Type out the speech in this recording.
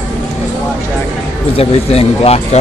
With everything blocked up.